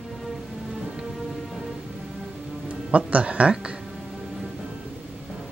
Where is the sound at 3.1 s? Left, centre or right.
Right.